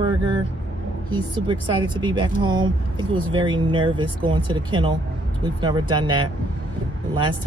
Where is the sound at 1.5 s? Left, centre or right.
Centre.